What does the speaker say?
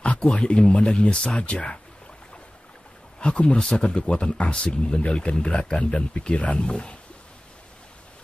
Aku hanya ingin memandanginya saja. Aku merasakan kekuatan asing mengendalikan gerakan dan pikiranmu.